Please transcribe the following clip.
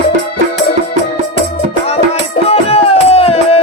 আমায় করে।